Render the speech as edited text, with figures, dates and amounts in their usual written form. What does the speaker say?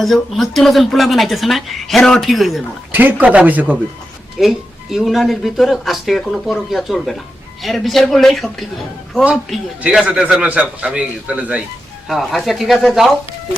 যে নতুন নতুন পোলা বানাইতেছে না, হেরাও ঠিক হয়ে যাবো। ঠিক কথা কইছে কবির। এই ইউনানের ভিতরে আজ থেকে কোনো পরকিয়া চলবে না। এর বিচার করলে সব ঠিক হয়ে যাবে, সব ঠিক হয়ে যাবে। ঠিক আছে চেয়ারম্যান সাহেব, আমি তাহলে যাই। হ্যাঁ আচ্ছা ঠিক আছে, যাও।